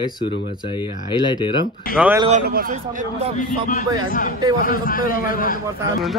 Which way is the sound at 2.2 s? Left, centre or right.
Right.